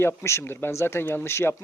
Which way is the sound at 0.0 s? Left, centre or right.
Left.